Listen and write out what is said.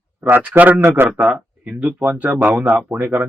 राजकारण न करता हिंदुत्वांच्या भावना पुणेकरांच्या.